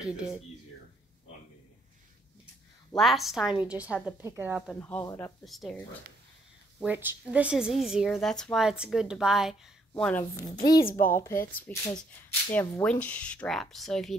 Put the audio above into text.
You did. Easier on me. Last time you just had to pick it up and haul it up the stairs. Right. Which, this is easier. That's why it's good to buy one of these ball pits, because they have winch straps. So if you